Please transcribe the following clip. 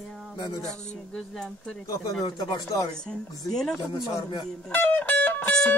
Mehmet'e. Gözlerim kör etti. Kapının önünde başlar. Bizi Sen deli kullandın yanına çağırmaya. diyeyim ben.